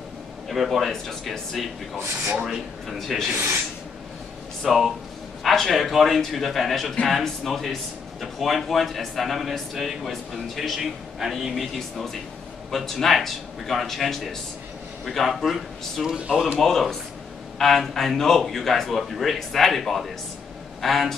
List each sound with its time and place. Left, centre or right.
0.5 s speech: centre
3.3 s speech: right
4.6 s speech: centre
16.1 s speech: centre
16.5 s speech: centre